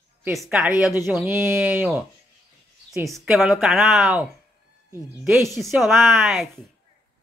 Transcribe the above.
Pescaria do Juninho. Se inscreva no canal e deixe seu like.